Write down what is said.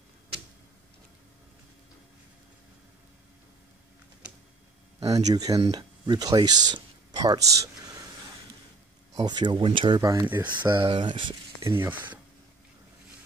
And you can replace parts of your wind turbine if any of.